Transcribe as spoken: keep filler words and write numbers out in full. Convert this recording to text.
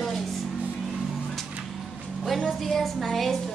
Buenos días, maestro.